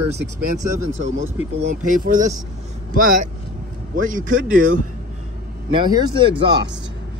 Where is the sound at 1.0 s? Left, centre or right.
Right.